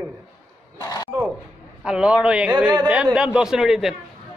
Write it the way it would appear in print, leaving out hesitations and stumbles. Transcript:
আর লড় দেন দেন 10 minute দেন।